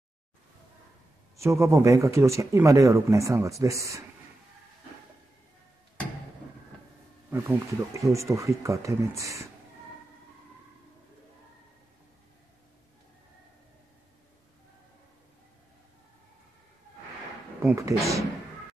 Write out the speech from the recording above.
消火ポンプ遠隔起動試験、今令和6年3月です。ポンプ起動、表示とフリッカー点滅。ポンプ停止。